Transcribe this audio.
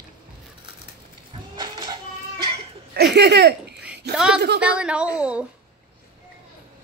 Dog fell in a hole.